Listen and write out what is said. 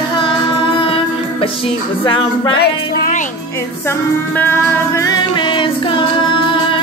But she was out riding in some other man's car.